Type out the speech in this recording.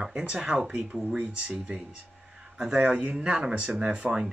Into how people read CVs, and they are unanimous in their findings.